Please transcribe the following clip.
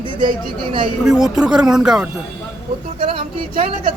द्यायची की नाही? तुम्ही ओतूरकर म्हणून काय वाटतं? ओतूरकर, आमची इच्छा आहे ना का.